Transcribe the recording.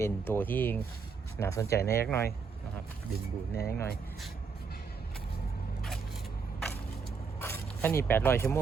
เป็นตัวที่ น่าสนใจแน่จักหน่อยนะครับ ดึงดูดแน่จักหน่อย คันนี้800ชั่วโมง